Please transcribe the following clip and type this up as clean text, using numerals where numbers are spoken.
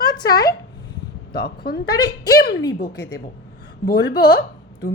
চায়, তখন তারে এমনি বকে দেব, বলবো তুমি।